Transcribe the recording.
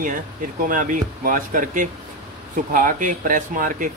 है। इसको मैं अभी वॉश करके सुखा के प्रेस मार के।